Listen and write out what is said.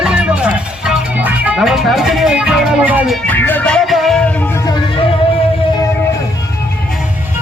நம்ம தரத்திலேயே எங்க வேணாலும் விடாது. இந்த தலப்பா.